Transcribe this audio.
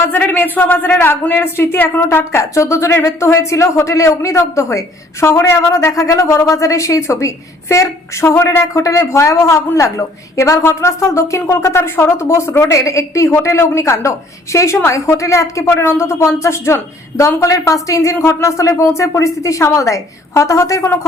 বাজারের মেছুয়া বাজারের আগুনের স্মৃতি এখনো টাটকা। 14 জনের মৃত্যু হয়েছিল হোটেলে অগ্নিদগ্ধ হয়ে। শহরে আবারও দেখা গেল বড়বাজারের সেই ছবি। ফের শহরের এক হোটেলে ভয়াবহ আগুন লাগলো। এবার ঘটনাস্থল দক্ষিণ কলকাতার শরৎ বোস রোডের একটি হোটেলে অগ্নিকাণ্ড। সেই সময় হোটেলে আটকে পড়েন অন্তত 50 জন। দমকলের 5টি ইঞ্জিন ঘটনাস্থলে পৌঁছে পরিস্থিতি সামাল দেয়। হতাহতের কোনো